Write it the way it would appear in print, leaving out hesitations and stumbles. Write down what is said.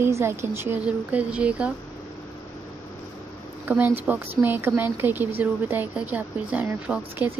Please like and share ज़रूर कर दीजिएगा। कमेंट्स बॉक्स में कमेंट करके भी ज़रूर बताइएगा कि आपको डिज़ाइनर फ्रॉक्स कैसे।